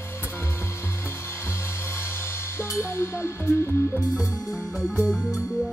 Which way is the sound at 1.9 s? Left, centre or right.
Left.